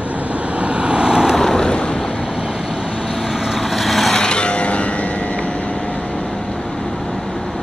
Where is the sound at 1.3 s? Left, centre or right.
Centre.